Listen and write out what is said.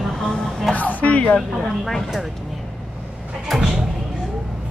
前来た時ね。 Attention please.